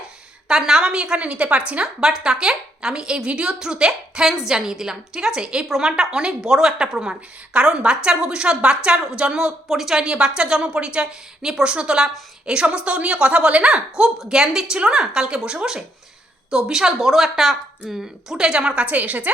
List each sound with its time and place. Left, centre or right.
0.4 s a woman's voice: centre
9.6 s a woman's voice: centre
18.9 s a woman's voice: right